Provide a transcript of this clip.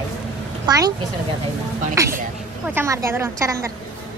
पानी फिसल गया था, पानी पोछा मार दिया करो, चल अंदर।